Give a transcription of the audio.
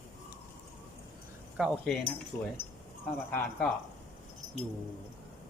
ก็โอเคนะ สวยพระประธานก็ อยู่